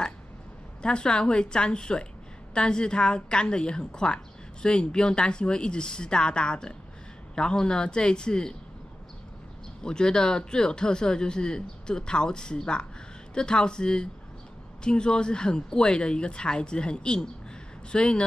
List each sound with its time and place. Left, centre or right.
0.8 s a woman's voice: left
9.8 s a woman's voice: centre